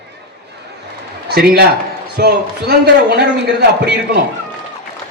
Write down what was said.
சரிங்களா? ஸோ சுதந்திர உணர்வுங்கிறது அப்படி இருக்கணும்.